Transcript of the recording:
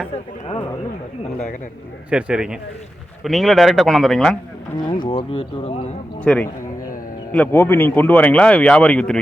12 acre இருக்குது. சரி சரிங்க. இப்போ நீங்களே டைரெக்டாக கொண்டாந்துறீங்களா? கோபி வெட்டி விடுங்க. சரி. இல்லை, கோபி நீங்கள் கொண்டு வரீங்களா, வியாபாரிக்கு விற்றுருவீங்களா?